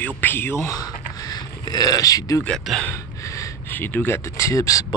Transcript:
Peel. Yeah, she do got the tips.